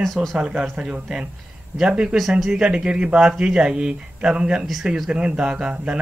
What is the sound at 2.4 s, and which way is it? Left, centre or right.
Speech, centre.